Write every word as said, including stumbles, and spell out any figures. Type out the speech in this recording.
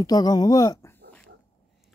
Takama ba.